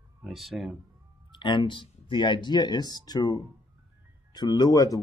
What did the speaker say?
I see. And the idea is to lower the